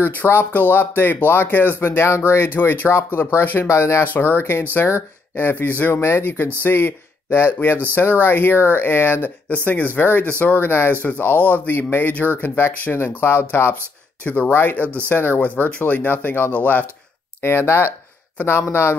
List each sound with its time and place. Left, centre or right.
0.3 s speech: left
3.6 s speech: left
4.0 s speech: left
5.3 s speech: left
9.5 s speech: left
14.2 s speech: left
14.5 s speech: left
17.4 s speech: left
18.6 s speech: left